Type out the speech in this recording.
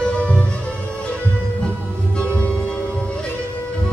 (no speech)